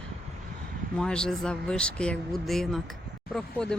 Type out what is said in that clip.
Майже заввишки, як будинок. Проходимо.